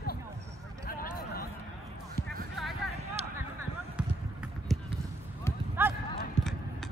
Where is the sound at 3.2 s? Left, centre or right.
Right.